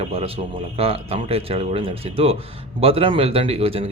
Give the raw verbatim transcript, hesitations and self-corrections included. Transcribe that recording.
ಬಾರಿಸುವ ಮೂಲಕ ತಮಟೆ ಚಳವಳಿ ನಡೆಸಿದ್ದು, ಭದ್ರಾ ಮೇಲ್ದಂಡೆ ಯೋಜನೆಗೆ.